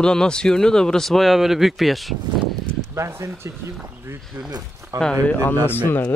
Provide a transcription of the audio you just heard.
Buradan nasıl görünüyor da burası bayağı böyle büyük bir yer. Ben seni çekeyim, büyüklüğünü Ha, bir anlayabilirler mi? anlasınlar.